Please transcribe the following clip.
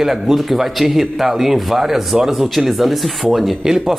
Agudo que vai te irritar ali em várias horas utilizando esse fone. Ele possui